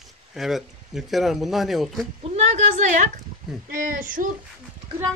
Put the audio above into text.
Evet. Nükleer Hanım, bunlar ne otu? Bunlar gazayak. Şu gram.